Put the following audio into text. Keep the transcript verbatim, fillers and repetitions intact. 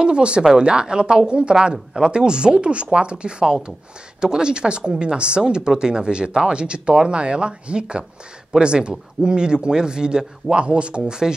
Quando você vai olhar, ela está ao contrário. Ela tem os outros quatro que faltam. Então, quando a gente faz combinação de proteína vegetal, a gente torna ela rica. Por exemplo, o milho com ervilha, o arroz com o feijão.